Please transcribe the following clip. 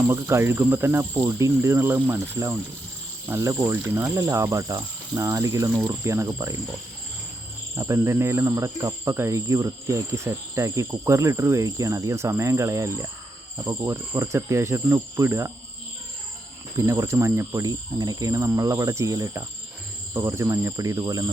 നമുക്ക് കഴുകുമ്പോൾ തന്നെ ആ പൊടി ഉണ്ട് എന്നുള്ളത് മനസ്സിലാവുന്നുണ്ട്. നല്ല ക്വാളിറ്റി ഉണ്ട്, നല്ല ലാഭാട്ടാ. 4 കിലോ 100 റുപ്യ എന്നൊക്കെ പറയുമ്പോൾ. അപ്പോൾ എന്തുതന്നെയായാലും നമ്മുടെ കപ്പ കഴുകി വൃത്തിയാക്കി സെറ്റാക്കി കുക്കറിലിട്ട് വേവിക്കുകയാണ്, അധികം സമയം കളയാനില്ല. അപ്പോൾ കുറച്ച് അത്യാവശ്യത്തിന് ഉപ്പിടുക, പിന്നെ കുറച്ച് മഞ്ഞൾപ്പൊടി, അങ്ങനെയൊക്കെയാണ് നമ്മളവിടെ ചെയ്യൽ കേട്ടോ. അപ്പോൾ കുറച്ച് മഞ്ഞൾപ്പൊടി ഇതുപോലെ ഒന്ന്.